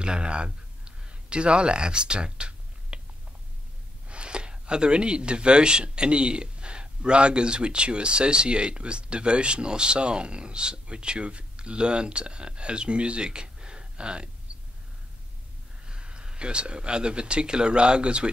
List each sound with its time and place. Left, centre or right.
0.0 s a sound: right
4.1 s speech: right
15.8 s speech: right